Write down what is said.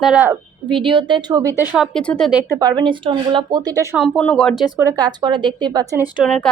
আপনারা ভিডিওতে, ছবিতে সব কিছুতে দেখতে পারবেন। স্টোনগুলো প্রতিটা সম্পূর্ণ গর্জিয়াস করে কাজ করে দেখতেই পাচ্ছেন স্টোনের।